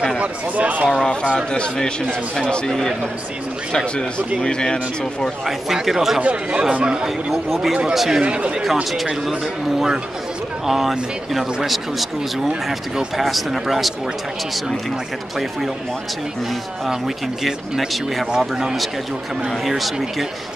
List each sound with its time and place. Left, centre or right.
0.2 s speech: right
1.3 s a man's voice: left
4.4 s a man's voice: left
5.7 s speech: centre
6.7 s speech: right
7.9 s speech: centre
8.2 s speech: right
10.7 s speech: centre
12.4 s speech: centre
13.2 s speech: centre
17.4 s speech: centre
19.6 s speech: centre